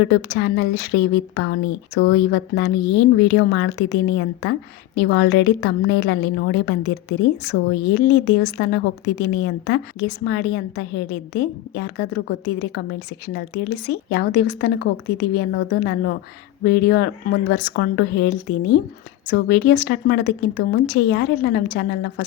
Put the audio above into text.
YouTube channel Shri with Pavani. So ಇವತ್ತು ನಾನು ಏನು ವಿಡಿಯೋ ಮಾಡ್ತಿದ್ದೀನಿ ಅಂತ ನೀವು ಆಲ್ರೆಡಿ ತಮ್ನೇಲಲ್ಲಿ ನೋಡೇ ಬಂದಿರ್ತೀರಿ. ಸೊ ಎಲ್ಲಿ ದೇವಸ್ಥಾನ ಹೋಗ್ತಿದ್ದೀನಿ ಅಂತ ಗೆಸ್ ಮಾಡಿ ಅಂತ ಹೇಳಿದ್ದೆ. ಯಾರಿಗಾದ್ರೂ ಗೊತ್ತಿದ್ರೆ ಕಮೆಂಟ್ ಸೆಕ್ಷನಲ್ಲಿ ತಿಳಿಸಿ. ಯಾವ ದೇವಸ್ಥಾನಕ್ಕೆ ಹೋಗ್ತಿದ್ದೀವಿ ಅನ್ನೋದು ನಾನು ವಿಡಿಯೋ ಮುಂದುವರ್ಸ್ಕೊಂಡು ಹೇಳ್ತೀನಿ. So video start ಮಾಡೋದಕ್ಕಿಂತ ಮುಂಚೆ ಯಾರೆಲ್ಲ ನಮ್ಮ ಚಾನಲ್ನ ಫಸ್ಟ್